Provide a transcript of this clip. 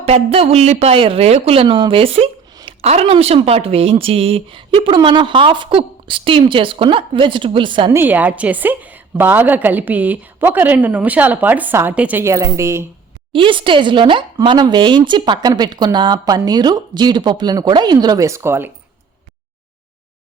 పెద్ద ఉల్లిపాయ రేకులను వేసి అర నిమిషం పాటు వేయించి ఇప్పుడు మనం half cook steam చేసుకున్న వెజిటబుల్స్ అన్నీ యాడ్ చేసి బాగా కలిపి ఒక 2 నిమిషాల పాటు సాటే చేయాలండి. ఈ స్టేజ్లోనే మనం వేయించి పక్కన పెట్టుకున్న పన్నీరు, జీడిపప్పులను కూడా ఇందులో వేసుకోవాలి.